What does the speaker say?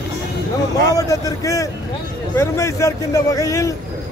நம்ம மாவட்டத்திற்கு பெருமை சேர்க்கின்ற வகையில்.